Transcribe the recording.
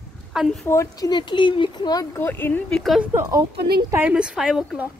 Unfortunately, we cannot go in because the opening time is 5 o'clock.